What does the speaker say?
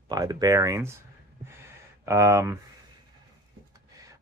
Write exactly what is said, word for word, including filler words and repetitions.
by the bearings. Um,